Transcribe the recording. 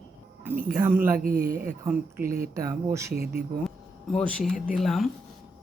আমি ঘাম লাগিয়ে এখন ক্লেটা বসিয়ে দিব। বসিয়ে দিলাম।